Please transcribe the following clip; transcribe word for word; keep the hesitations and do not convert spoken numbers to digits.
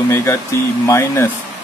Omega t minus.